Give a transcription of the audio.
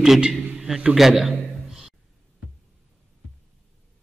It together.